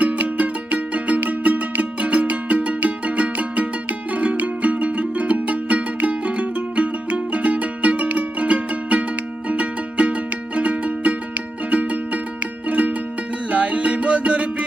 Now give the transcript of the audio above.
Laili মজনুর।